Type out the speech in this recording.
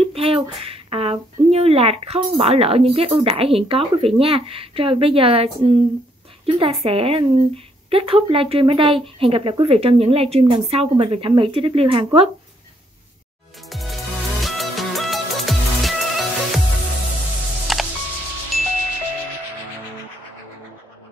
Tiếp theo, cũng như là không bỏ lỡ những cái ưu đãi hiện có quý vị nha. Rồi bây giờ chúng ta sẽ kết thúc livestream ở đây. Hẹn gặp lại quý vị trong những livestream lần sau của Bệnh viện Thẩm mỹ TW Hàn Quốc.